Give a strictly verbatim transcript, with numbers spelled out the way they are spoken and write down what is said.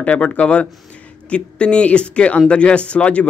Tablet cover, कितनी इसके अंदर जो है स्लज।